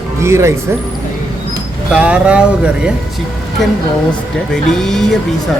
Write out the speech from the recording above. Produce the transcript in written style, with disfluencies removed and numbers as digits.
Ghee rice, താറാവ് കറിയ, chicken roast, വലിയ പീസാണ്.